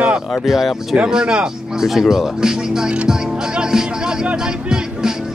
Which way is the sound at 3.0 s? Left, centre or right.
Centre.